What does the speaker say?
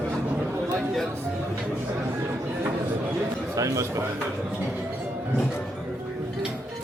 Sayın Başbakan.